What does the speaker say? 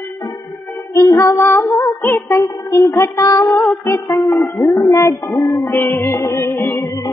इन हवाओं के संग, इन घटाओं के संग झूला झूले।